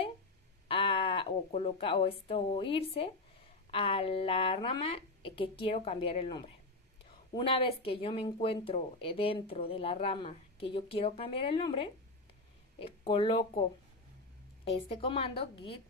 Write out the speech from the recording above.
O coloca o esto irse a la rama que quiero cambiar el nombre. Una vez que yo me encuentro dentro de la rama que yo quiero cambiar el nombre, coloco este comando git.